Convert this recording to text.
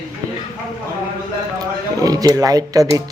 এই যে লাইটটা দিচ্ছে।